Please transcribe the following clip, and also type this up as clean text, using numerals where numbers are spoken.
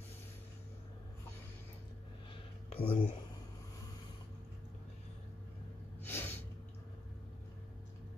But then.